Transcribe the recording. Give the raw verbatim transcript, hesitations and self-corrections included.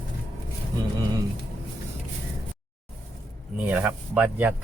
อืมอืมอืม นี่แหละครับบรรยาก